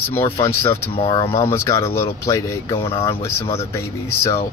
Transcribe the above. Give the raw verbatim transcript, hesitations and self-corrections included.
Some more fun stuff tomorrow. Mama's got a little play date going on with some other babies, so.